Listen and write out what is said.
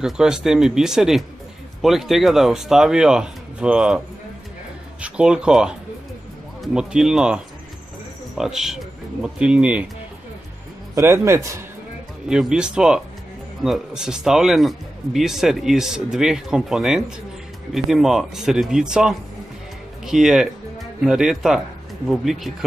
Kako je s temi biseri? Poleg tega, da vstavijo v školjko motilni predmet, je v bistvu sestavljen biser iz dveh komponent. Vidimo sredico, ki je narejena v obliki.